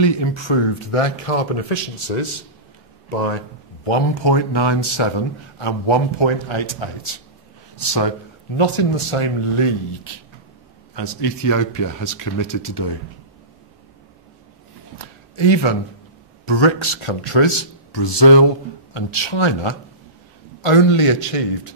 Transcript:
Improved their carbon efficiencies by 1.97 and 1.88. So not in the same league as Ethiopia has committed to do. Even BRICS countries, Brazil and China, only achieved